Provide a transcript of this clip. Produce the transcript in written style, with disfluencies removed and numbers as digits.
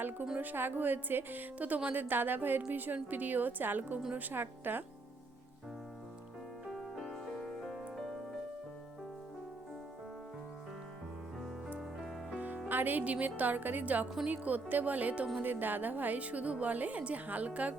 চাল কুমড়ো শাক হয়েছে। তো তোমাদের দাদা ভাইয়ের ভীষণ প্রিয় চাল কুমড়ো শাকটা। আর এই ডিমের তরকারি যখনই করতে বলে তোমাদের দাদা ভাই শুধু বলে যে হালকা